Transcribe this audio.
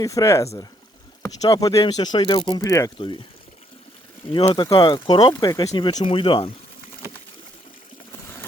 Фрезер. Що подивимося, що йде в комплектові. У нього така коробка, якась ніби чумуйдан.